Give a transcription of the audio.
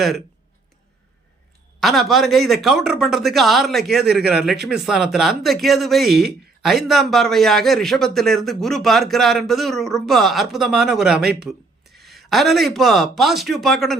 ஆனால் பாருங்க, இதை கவுண்டர் பண்ணுறதுக்கு 6ல் கேது இருக்கிறார் லட்சுமி ஸ்தானத்தில். அந்த கேதுவை 5ஆம் பார்வையாக ரிஷபத்திலிருந்து குரு பார்க்கிறார் என்பது ரொம்ப அற்புதமான ஒரு அமைப்பு. அதனால் இப்போ பாசிட்டிவ் பார்க்கணும்.